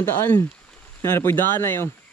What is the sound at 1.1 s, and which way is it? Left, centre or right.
Speech, left.